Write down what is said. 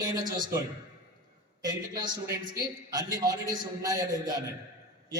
అయినా చూసుకోండి, 10th class students కి అన్ని హాలిడేస్ ఉన్నాయా లేదా అని.